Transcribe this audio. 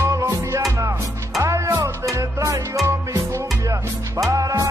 Colombiana, ay, yo te traigo mi cumbia para.